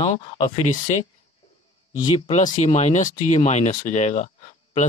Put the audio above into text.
और फिर इससे ये प्लस ये माइनस, तो ये माइनस हो जाएगा, प्लस।